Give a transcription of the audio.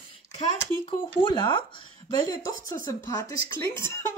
Kahiko Hula, weil der Duft so sympathisch klingt.